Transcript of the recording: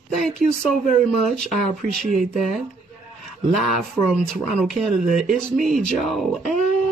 Thank you so very much. I appreciate that. Live from Toronto, Canada, it's me, Joe.